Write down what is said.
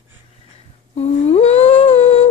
Ooh.